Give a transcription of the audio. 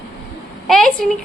এই শ্রীনিকা।